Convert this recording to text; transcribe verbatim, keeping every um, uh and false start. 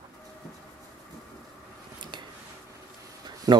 No.